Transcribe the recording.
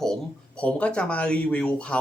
ผมก็จะมารีวิว